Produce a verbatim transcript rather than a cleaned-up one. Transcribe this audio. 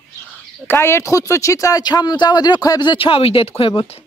კაი, ერთ ხუთ წუთში წამოდი რომ ქვებზე ჩავიდეთ ქვემოთ.